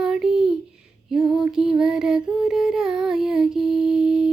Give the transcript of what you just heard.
ಯೋಗಿವರ ಗುರುರಾಯಗೆ.